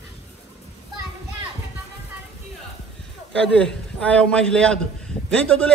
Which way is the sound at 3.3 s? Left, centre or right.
Centre.